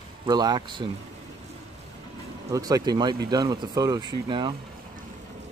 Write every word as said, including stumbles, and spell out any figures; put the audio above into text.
Relax, and it looks like they might be done with the photo shoot now.